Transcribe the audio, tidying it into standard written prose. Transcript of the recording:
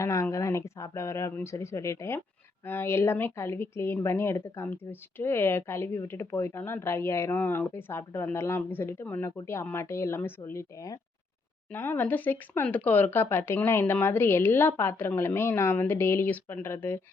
நான் அங்கே தான் இன்றைக்கி சாப்பிட வரேன் அப்படின்னு சொல்லிட்டேன். எல்லாமே கழுவி க்ளீன் பண்ணி எடுத்து கமுத்தி வச்சுட்டு கழுவி விட்டுட்டு போயிட்டோன்னா ட்ரை ஆயிரும், அங்கே போய் சாப்பிட்டுட்டு வந்துடலாம் அப்படின்னு சொல்லிட்டு முன்னக்கூட்டி அம்மாட்டே எல்லாமே சொல்லிட்டேன். நான் வந்து 6 மந்த்துக்கு ஒருக்கா பார்த்திங்கன்னா இந்த மாதிரி எல்லா பாத்திரங்களுமே நான் வந்து டெய்லி யூஸ் பண்ணுறது.